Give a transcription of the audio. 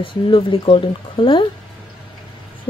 This lovely golden color.